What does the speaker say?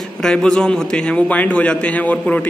Ribosome होते हैं वो बाइंड हो जाते हैं और प्रोटीन।